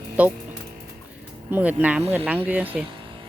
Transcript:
ตก มืดหน้ามืดหลังอยู่จั่งซี้